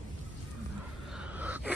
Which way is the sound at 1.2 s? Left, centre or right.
Centre.